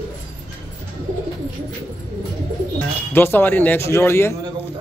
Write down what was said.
दोस्तों हमारी नेक्स्ट जोड़ी है।